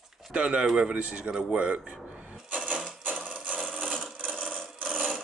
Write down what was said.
Don't know whether this is going to work.